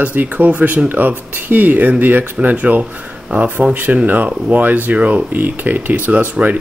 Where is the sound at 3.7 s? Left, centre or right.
Right.